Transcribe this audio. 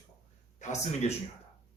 다 쓰는 게 중요하다.